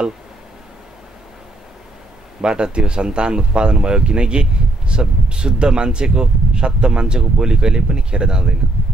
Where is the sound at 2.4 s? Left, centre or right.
Right.